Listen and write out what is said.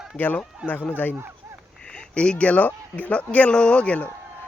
গেল না, এখনো যায়নি। এই গেল গেল গেল গেল।